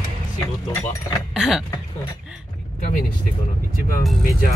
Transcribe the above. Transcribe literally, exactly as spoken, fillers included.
仕事場。みっかめにしてこの一番メジャー。